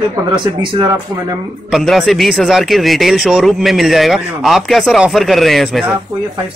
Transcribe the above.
15 से 20 हजार आपको मिनिमम। 15 से 20 हजार की रिटेल शोरूम में मिल जाएगा। आप क्या सर ऑफर कर रहे हैं इसमें सर? आपको ये 5।